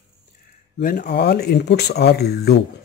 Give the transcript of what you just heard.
When all inputs are low,